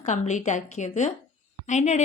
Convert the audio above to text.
Complete ആക്കിയത്. അതിന്റെ ഇടയിൽ.